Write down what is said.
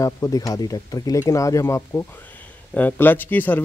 आपको दिखा दी ट्रैक्टर की, लेकिन आज हम आपको क्लच की सर्विस।